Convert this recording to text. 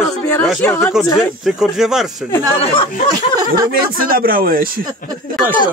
Ja mam tylko dwie warstwy. Rumieńcy nabrałeś.